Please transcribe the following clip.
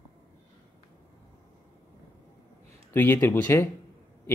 तो ये त्रिभुज है।